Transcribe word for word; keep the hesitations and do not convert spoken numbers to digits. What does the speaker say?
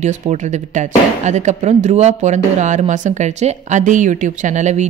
Videos போடுறது விட்டாச்சு. அதுக்கப்புறம் துருவா பிறந்து ஒரு ஆறு மாதம் கழித்து அதே யூடியூப் சேனலில்.